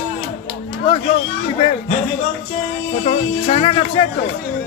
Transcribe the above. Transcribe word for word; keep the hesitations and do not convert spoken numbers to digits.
Όχι, όχι, είπε. Το ξανά αναψέ το.